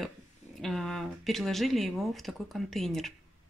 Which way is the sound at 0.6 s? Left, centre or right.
Centre.